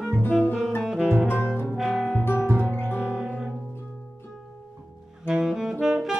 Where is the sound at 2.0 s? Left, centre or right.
Left.